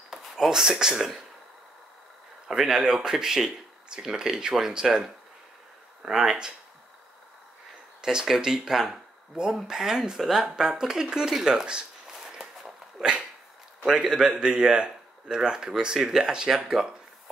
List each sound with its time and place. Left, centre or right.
0.1 s speech: centre
2.4 s speech: centre
8.0 s speech: centre
12.1 s dog: centre
13.9 s a man's voice: centre